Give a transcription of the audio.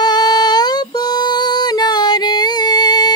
আপনারে।